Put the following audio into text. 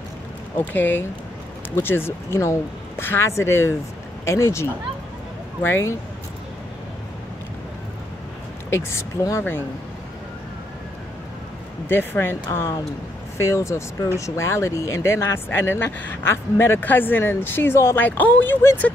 Okay? Which is, you know, positive energy, right? Exploring different fields of spirituality. And then I met a cousin, and she's all like, oh, you into